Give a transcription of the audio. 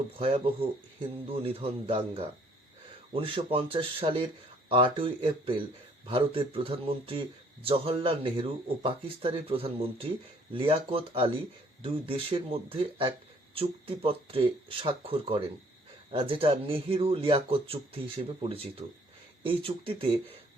ভয়াবহ হিন্দু নিধন দাঙ্গা। 1950 সালের 8ই এপ্রিল ভারতের প্রধানমন্ত্রী জওহরলাল নেহেরু ও পাকিস্তানের প্রধানমন্ত্রী লিয়াকত আলী দুই দেশের মধ্যে এক চুক্তিপত্রে স্বাক্ষর করেন, যেটা নেহেরু লিয়াকত চুক্তি হিসেবে পরিচিত। এই চুক্তিতে